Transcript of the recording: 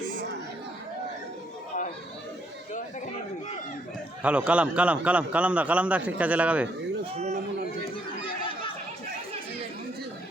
ভালো, কালাম কালাম কালাম কালাম দা, কালাম দা ঠিক কাজে লাগাবে।